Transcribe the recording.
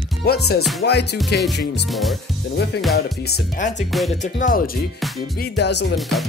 What says Y2K dreams more than whipping out a piece of antiquated technology you bedazzle and cut